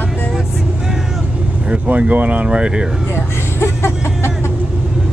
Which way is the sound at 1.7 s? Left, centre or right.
Right.